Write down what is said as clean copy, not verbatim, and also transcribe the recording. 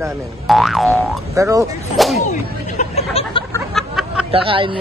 Namin. Pero, uy! Kakain.